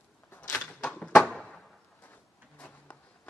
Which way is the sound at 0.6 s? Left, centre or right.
Centre.